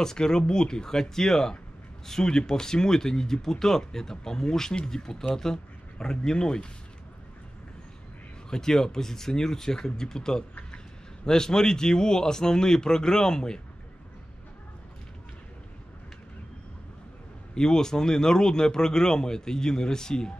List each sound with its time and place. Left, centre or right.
0.0 s speech: left
5.9 s speech: left
8.5 s speech: centre
17.6 s speech: left